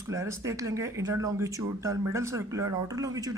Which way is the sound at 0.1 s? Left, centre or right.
Centre.